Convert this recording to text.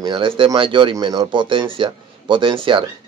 Terminales de mayor y menor potencial.